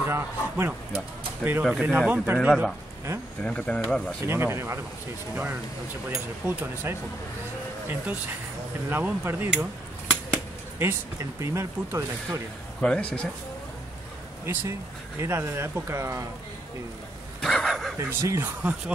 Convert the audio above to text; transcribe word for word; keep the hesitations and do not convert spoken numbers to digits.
Bueno, Ya. Pero, pero el eslabón que tenían que tener perdido, barba. ¿Eh? Tenían que tener barba, si no, no. Tenían que tener barba, sí, si no, no se podía ser puto en esa época. Entonces, el eslabón perdido es el primer puto de la historia. ¿Cuál es ese? Ese era de la época eh, del siglo.